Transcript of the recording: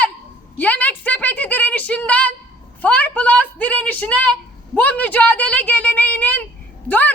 Yemek Sepeti direnişinden Farplas direnişine bu mücadele geleneğinin dört